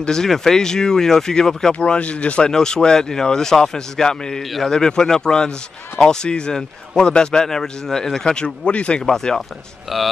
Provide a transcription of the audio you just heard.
Does it even faze you? You know, if you give up a couple runs, you just like no sweat. You know, this offense has got me. You know, they've been putting up runs all season. One of the best batting averages in the country. What do you think about the offense?